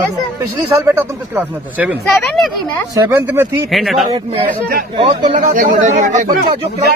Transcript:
पिछली साल बेटा तुम किस क्लास में थे? 7 में थी मैं। 7th में थी, इस बार 8 में है। और तो लगातार बच्चा जो क्लास।